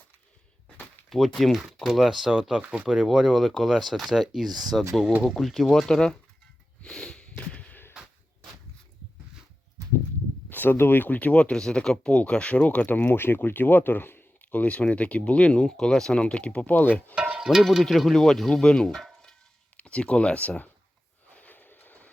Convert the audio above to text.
Потім колеса отак попереварювали. Колеса це із садового культиватора. Садовий культиватор — це така полка широка, там мощний культиватор. Колись вони такі були, ну, колеса нам такі попали. Вони будуть регулювати глибину, ці колеса.